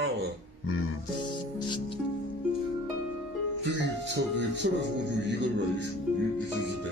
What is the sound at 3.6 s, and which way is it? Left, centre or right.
Speech, right.